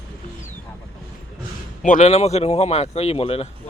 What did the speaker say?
หมดเลยนะเมื่อคืนเขาเข้ามาเก้าอี้หมดเลยนะ